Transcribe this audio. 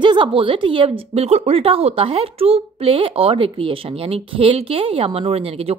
It is opposite, ये बिल्कुल उल्टा होता है टू प्ले और रिक्रिएशन, यानी खेल के या मनोरंजन के। जो